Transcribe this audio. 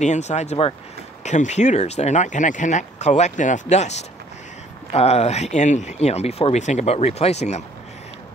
The insides of our computers. They're not going to collect enough dust before we think about replacing them.